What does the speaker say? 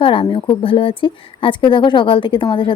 আর আমিও খুব ভালো আছি। আজকে দেখো সকাল থেকে তোমাদের সাথে।